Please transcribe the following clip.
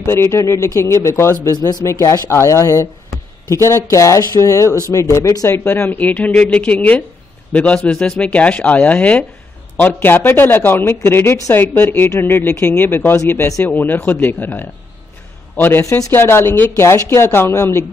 पर 800 लिखेंगे because business में कैश आया है, ठीक है ना। कैश जो है उसमें डेबिट साइड पर हम 800 लिखेंगे because business में कैश आया है, और कैपिटल अकाउंट में क्रेडिट साइड पर 800 लिखेंगे because ये पैसे ओनर खुद लेकर आया। और रेफरेंस क्या डालेंगे, कैश के अकाउंट में हम लिख